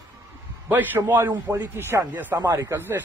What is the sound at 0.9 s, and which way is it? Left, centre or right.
A man's voice, right.